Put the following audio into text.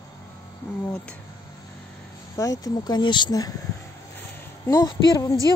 Вот. Поэтому, конечно, но первым делом.